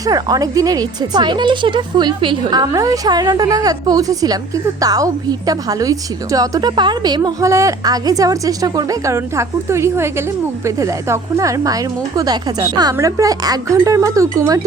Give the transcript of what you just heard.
অনেক দিনের ইচ্ছে ছিল, ফাইনালি সেটা ফুলফিল হলো। আমরা ওই 9:30 নাগাদ পৌঁছেছিলাম, কিন্তু তাও ভিড়টা ভালোই ছিল। যতটা পারবে মহালয়ার আগে যাওয়ার চেষ্টা করবে, কারণ ঠাকুর তৈরি হয়ে গেলে মুখ বেঁধে দেয়, তখন আর মায়ের মুখও দেখা যাবে। আমরা প্রায় 1 ঘন্টার মতো কুমার।